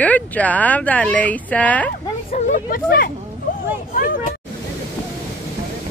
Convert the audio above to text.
Good job, Dalisa. Dalisa, look, what's that? Wait.